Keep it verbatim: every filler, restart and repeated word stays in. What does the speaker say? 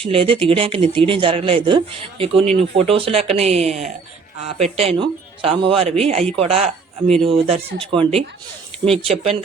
లేదు తీయడానికి, నేను తీయడం జరగలేదు. మీకు నేను ఫొటోస్ లెక్కనే పెట్టాను స్వామివారివి, అవి కూడా మీరు దర్శించుకోండి. మీకు చెప్పాను.